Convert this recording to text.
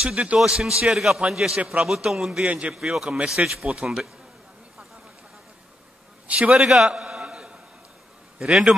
శుద్ధితో సిన్సియర్గా పనిచేసే ప్రభుత్వం ఉంది అని చెప్పి ఒక మెసేజ్ పోతుంది. చివరిగా రెండు.